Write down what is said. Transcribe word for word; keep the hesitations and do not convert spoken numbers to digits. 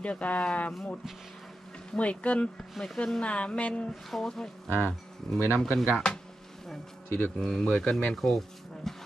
Được à, một mười cân, mười cân là men khô thôi. À, mười lăm cân gạo Vâng. thì được mười cân men khô. Vâng.